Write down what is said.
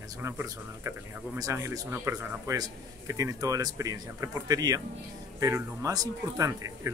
Es una persona, Catalina Gómez Ángel es una persona pues que tiene toda la experiencia en reportería, pero lo más importante es